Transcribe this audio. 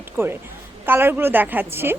করে কালারগুলো দেখাচ্ছি।